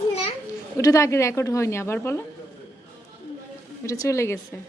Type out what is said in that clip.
ওটা তো আগে রেকর্ড হয়নি, আবার বলো, ওটা চলে গেছে।